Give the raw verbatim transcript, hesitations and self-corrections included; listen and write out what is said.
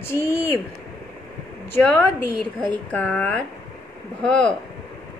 जीभ, ज दीर्घ ईकार भ।